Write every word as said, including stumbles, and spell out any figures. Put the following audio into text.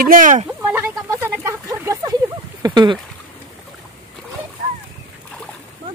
Na. Mas malaki ka pa sa nagkakarga sa'yo.